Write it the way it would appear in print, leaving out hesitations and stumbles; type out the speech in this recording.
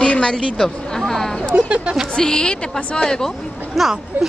Sí, maldito. Ajá. Sí, ¿te pasó algo? No.